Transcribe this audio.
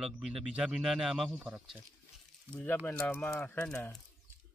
અલગ ભીંડા, બીજા ભીંડાને આમાં શું ફરક છે? બીજા ભીંડામાં છે ને.